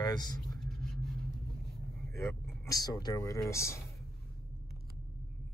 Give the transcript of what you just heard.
Guys. Yep, so there it is.